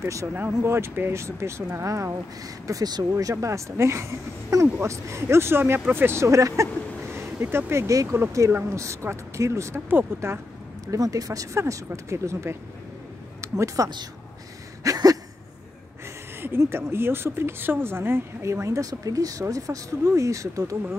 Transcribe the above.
Personal, não gosto de personal, professor, já basta, né? Eu não gosto. Eu sou a minha professora. Então eu peguei e coloquei lá uns 4 quilos, tá pouco, tá? Levantei fácil, fácil, 4 quilos no pé. Muito fácil. Então, e eu sou preguiçosa, né? Eu ainda sou preguiçosa e faço tudo isso. Eu tô tomando.